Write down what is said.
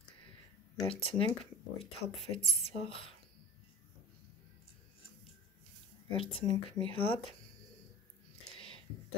Վերցնենք, ոյ, թափվեց սաղ։ Վերցնենք մի հատ։